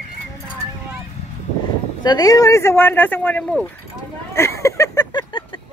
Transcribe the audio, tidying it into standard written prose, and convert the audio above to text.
No matter what. So this one is the one that doesn't want to move. I know.